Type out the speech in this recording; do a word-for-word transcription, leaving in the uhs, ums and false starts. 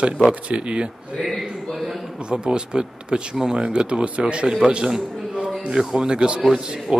Бхакти. И вопрос, почему мы готовы совершать баджан. Верховный Господь,